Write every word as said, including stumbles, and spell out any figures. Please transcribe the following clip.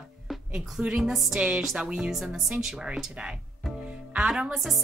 including the stage that we use in the sanctuary today. Adam was a